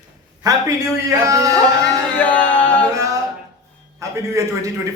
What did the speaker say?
Happy New Year! Happy New Year! Happy New Year 2024.